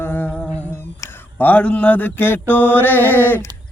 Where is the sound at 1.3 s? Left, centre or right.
Centre.